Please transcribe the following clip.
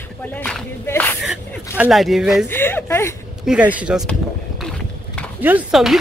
Wallahi, the best. Allah the best. You guys should just pick up. Just so you.